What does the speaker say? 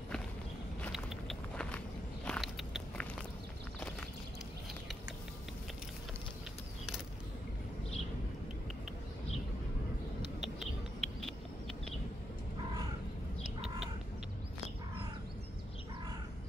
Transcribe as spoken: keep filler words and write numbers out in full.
(no speech)